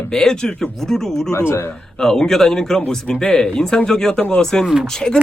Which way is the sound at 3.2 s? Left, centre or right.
Left.